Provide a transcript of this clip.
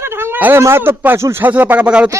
আরে মা তো চুল সাদা সাদা পাকা পাকা।